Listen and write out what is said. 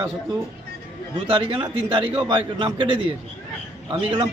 শুধু 2 তারিখে না 3 তারিখেও বাইক নাম কেটে দিয়েছে। আমি গেলাম।